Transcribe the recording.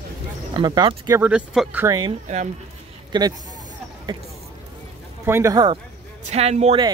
I'm about to give her this foot cream, and I'm gonna explain to her 10 more days.